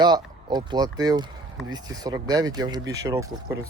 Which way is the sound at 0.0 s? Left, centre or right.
Centre.